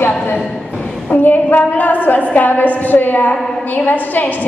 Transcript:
Światy. Niech wam los łaskawy sprzyja. Niech was szczęście.